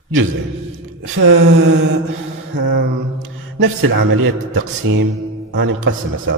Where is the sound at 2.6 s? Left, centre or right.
Right.